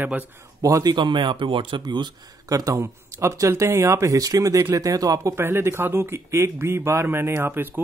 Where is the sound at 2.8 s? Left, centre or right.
Right.